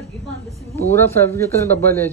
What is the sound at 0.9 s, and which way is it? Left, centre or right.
A man's voice, centre.